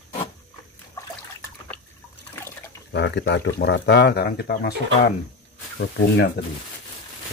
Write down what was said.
Setelah kita aduk merata, sekarang kita masukkan rebungnya tadi.